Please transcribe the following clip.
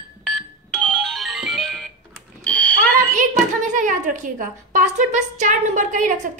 और आप एक बात हमेशा याद रखिएगा, पासवर्ड बस 4 नंबर का ही रख सकते।